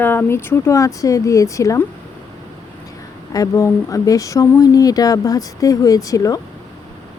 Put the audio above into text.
আমি ছোটো আঁচে দিয়েছিলাম এবং বেশ সময় নিয়ে এটা ভাজতে হয়েছিল।